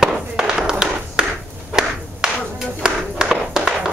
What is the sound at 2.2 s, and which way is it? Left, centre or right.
Clapping, centre.